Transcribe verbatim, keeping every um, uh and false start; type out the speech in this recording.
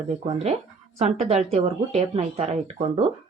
ಬೇಕು ಅಂದರೆ ಸೊಂಟದ ಅಳತೆವರೆಗೂ ಟೇಪ್ನ ಈ ಥರ ಇಟ್ಕೊಂಡು.